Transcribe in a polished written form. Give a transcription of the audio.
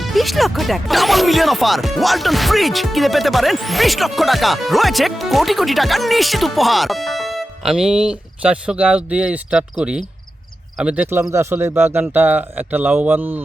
20 লক্ষ টাকা। Double million offer, Walton fridge কিনে পেতে পারেন 20 লক্ষ টাকা। রয়েছে কোটি কোটি টাকার নিশ্চিত উপহার। আমি 400 গাছ দিয়ে স্টার্ট করি। আমি দেখলাম যে আসলে এই বাগানটা একটা লাভবান।